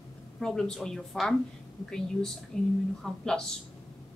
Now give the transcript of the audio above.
Problems on your farm, you can use Immunogan Plus.